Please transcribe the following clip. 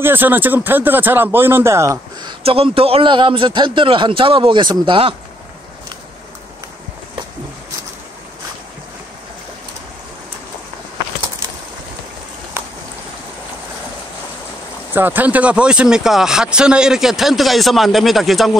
에서는 지금 텐트가 잘 안 보이는데 조금 더 올라가면서 텐트를 한 잡아 보겠습니다. 자, 텐트가 보이십니까? 하천에 이렇게 텐트가 있으면 안 됩니다. 기장군.